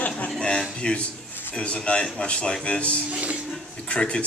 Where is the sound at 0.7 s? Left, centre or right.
Left.